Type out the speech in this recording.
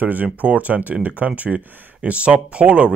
Is important in the country. In subpolar